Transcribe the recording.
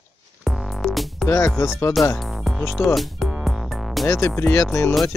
Так, господа, ну что, на этой приятной ноте.